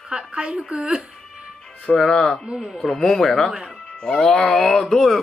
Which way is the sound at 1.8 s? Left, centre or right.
Centre.